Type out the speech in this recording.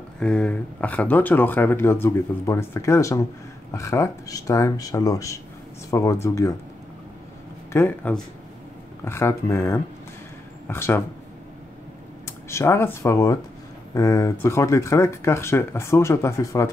האחדות שלו חייבת להיות זוגית. אז בואו נסתכל, יש לנו 1, 2, 3 ספרות זוגיות. אוקיי? אז אחת מהן. עכשיו, שאר הספרות צריכות להתחלק כך שאסור שאותה ספרה.